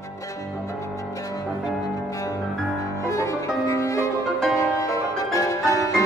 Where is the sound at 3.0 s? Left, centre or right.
Left.